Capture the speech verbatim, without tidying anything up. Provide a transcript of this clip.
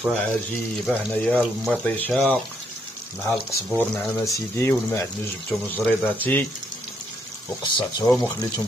عجيبة هنايا المطيشه مع القزبور، نعم سيدي، والمعدنوس جبتهم من جريداتي وقصعتهم وخليتهم.